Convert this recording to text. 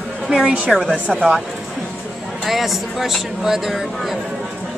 Mary, share with us a thought. I asked the question whether if